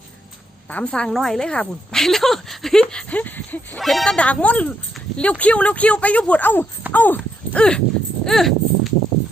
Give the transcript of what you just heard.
ตามสร้างน้อยเลยค่ะพุ่นไปแล้ว เห็นตะดากมนเลี้ยวคิ้วเลี้ยวคิ้วไปอยู่พุ่นเอ้าเอ้าเออเออ